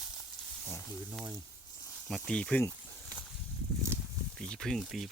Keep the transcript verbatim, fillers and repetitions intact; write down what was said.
มือน้อย มาตีพึ่ง ตีพึ่งตี